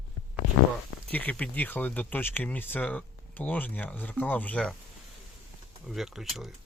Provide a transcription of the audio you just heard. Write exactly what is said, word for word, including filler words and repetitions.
Типа, тільки під'їхали до точки місця положення, зеркала вже виключили.